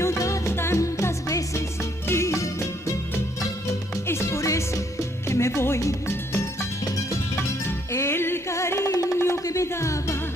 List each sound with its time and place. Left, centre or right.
0.0 s music: left
4.1 s music: left
7.9 s music: left